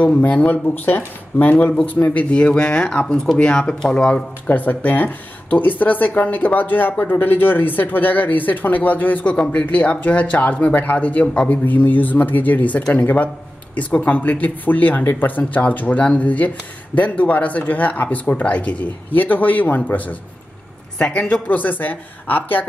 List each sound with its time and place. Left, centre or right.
0.0 s speech: left
2.3 s speech: left
4.5 s speech: left
9.3 s speech: left
21.0 s speech: left
21.5 s speech: left